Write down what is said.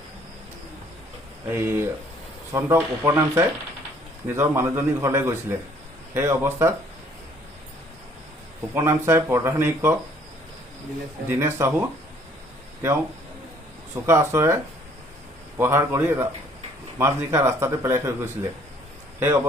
এই চন্দ্ৰক উপনামচাই নিজৰ মানুহজনীৰ ঘৰলৈ গৈছিলে। সেই অৱস্থাত উপনামচাই প্ৰধান শিক্ষক দীনেশ চাহু তেওঁক চোকা অস্ত্ৰৰে প্ৰহাৰ কৰি মাজনিশা ৰাস্তাতে পেলাই থৈ গৈছিলে। সেই।